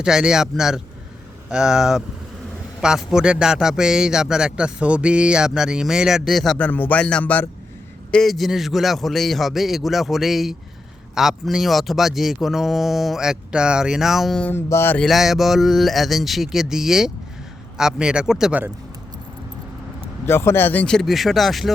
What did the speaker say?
চাইলে আপনার পাসপোর্টের ডাটা পেজ, আপনার একটা ছবি, আপনার ইমেইল অ্যাড্রেস, আপনার মোবাইল নাম্বার, এই জিনিসগুলা হলেই হবে। এগুলা হলেই আপনি অথবা যে কোনো একটা রিনাউন্ড বা রিলায়েবল এজেন্সিকে দিয়ে আপনি এটা করতে পারেন। যখন এজেন্সির বিষয়টা আসলো।